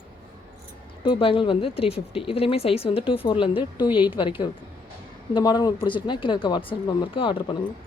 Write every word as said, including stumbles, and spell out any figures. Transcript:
Two bangle வந்து three fifty. இதுலேயுமே size வந்து டூ ஃபோர்லேருந்து டூ எயிட் வரைக்கும் இருக்குது. இந்த மாடல் உங்களுக்கு பிடிச்சிருக்குன்னா கீழே இருக்க வாட்ஸ்அப் நம்பருக்கு ஆர்டர் பண்ணுங்கள்.